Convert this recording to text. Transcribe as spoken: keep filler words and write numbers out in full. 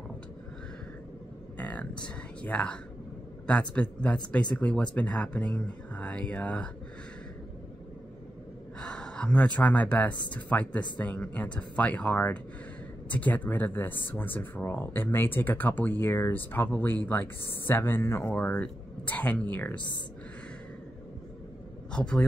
And yeah, that's been, that's basically what's been happening. I, uh, I'm gonna try my best to fight this thing and to fight hard to get rid of this once and for all. It may take a couple years, probably like seven or ten years. Hopefully.